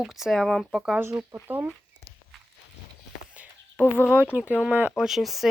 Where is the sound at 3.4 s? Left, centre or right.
Right.